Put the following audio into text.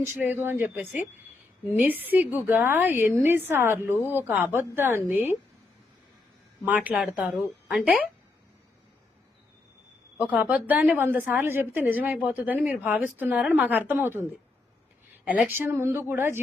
లేదు అని చెప్పేసి నిస్సిగ్గుగా ఎన్నిసార్లు ఒక అబద్ధాన్ని మాట్లాడతారు? అంటే ఒక అబద్ధాన్ని 100 సార్లు చెబితే నిజమైపోతుందని మీరు భావిస్తున్నారని మాకు అర్థమవుతుంది. ఎలక్షన్ ముందు కూడా.